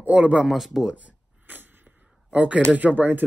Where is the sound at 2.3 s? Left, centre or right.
Right.